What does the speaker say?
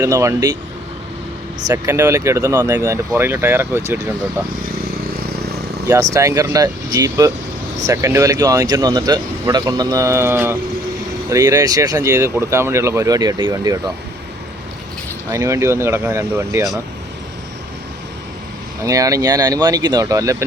വണ്ടി സെക്കൻഡ് വിലയ്ക്ക് എടുത്തുകൊണ്ട് വന്നേക്കുന്നത്. അതിന്റെ പുറകിൽ ടയറൊക്കെ വെച്ച് കിട്ടിയിട്ടുണ്ട് കേട്ടോ. ഗ്യാസ് ടാങ്കറിന്റെ ജീപ്പ് സെക്കൻഡ് വിലയ്ക്ക് വാങ്ങിച്ചുകൊണ്ട് വന്നിട്ട് ഇവിടെ കൊണ്ടുവന്ന് റീ രജിസ്ട്രേഷൻ ചെയ്ത് കൊടുക്കാൻ വേണ്ടിയുള്ള പരിപാടി കേട്ടോ ഈ വണ്ടി കേട്ടോ. അതിനുവേണ്ടി വന്ന് കിടക്കുന്ന രണ്ട് വണ്ടിയാണ്. അങ്ങനെയാണ് ഞാൻ അനുമാനിക്കുന്നത് കേട്ടോ. അല്ല പിന്നെ.